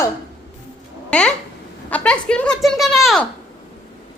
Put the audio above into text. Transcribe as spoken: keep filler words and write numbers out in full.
হ্যাঁ, আপনি আইসক্রিম খাচ্ছেন কেন?